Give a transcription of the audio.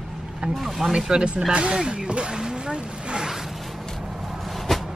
Want me to throw this in the back? You, I'm right here.